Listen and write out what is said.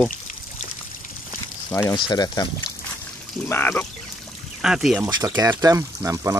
Ezt nagyon szeretem. Imádom. Hát ilyen most a kertem, nem panasz.